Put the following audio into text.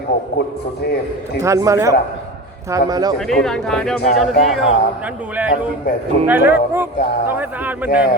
6คุณสุเทพ ทานมาแล้ว ทานมาแล้ว อันนี้ร้านค้าเดี๋ยวมีเจ้าหน้าที่เขานั้นดูแลอยู่แต่เลิกปุ๊บต้องให้สะอาดเหมือนเดิม